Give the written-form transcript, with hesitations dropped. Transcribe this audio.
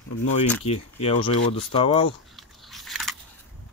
Новенький, я уже его доставал.